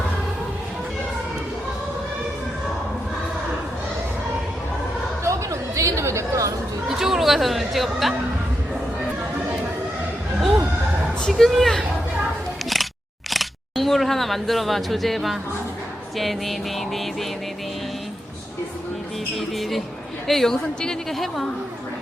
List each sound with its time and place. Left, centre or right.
5.2 s chatter: right
6.8 s speech: centre
11.3 s a woman's voice: centre
13.3 s a woman's voice: centre
19.4 s a woman's voice: centre